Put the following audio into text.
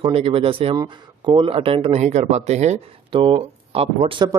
होने की वजह से हम कॉल अटेंड नहीं कर पाते हैं। तो आप व्हाट्सएप पर।